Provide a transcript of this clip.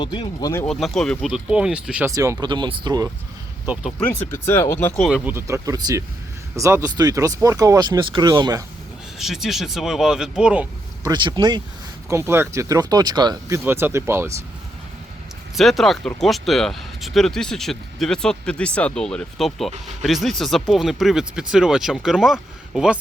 Один, вони однакові будуть повністю. Зараз я вам продемонструю. Тобто, в принципі, це однакові будуть тракторці. Ззаду стоїть розпорка у вас між крилами, шестишліцевий вал відбору, причіпний в комплекті, трьохточка під 20 палець. Цей трактор коштує 4950 доларів. Тобто різниця за повний привід з підсилювачем керма у вас.